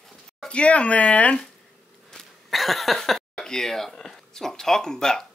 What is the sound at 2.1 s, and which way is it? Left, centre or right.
Speech, centre.